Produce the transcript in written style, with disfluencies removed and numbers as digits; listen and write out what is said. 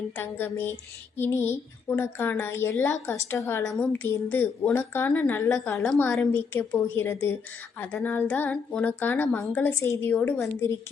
தங்கமே, இனி உனக்கான எல்லா கஷ்டகாலமும் தீர்ந்து உனக்கான நல்ல காலம் ஆரம்பிக்கப் போகிறது. அதனால்தான் உனக்கான மங்கள செய்தியோடு வந்திருக்கிறேன்.